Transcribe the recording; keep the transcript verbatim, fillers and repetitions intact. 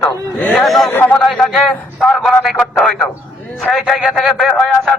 যে দল ক্ষমতায় থাকে তার গোলামি করতে হইতো। সেই জায়গা থেকে বের হয়ে আসার।